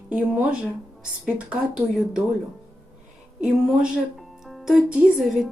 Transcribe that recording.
І, може, спітка тую долю, і, може, тоді завітає.